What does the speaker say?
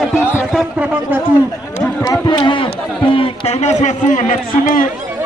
प्रथम क्रमांकाची जी ट्रॉफी आहे ती कैलासवासी लक्ष्मी.